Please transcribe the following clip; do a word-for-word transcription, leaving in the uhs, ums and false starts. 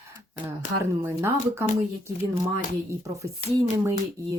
гарними навиками, які він має, і професійними, і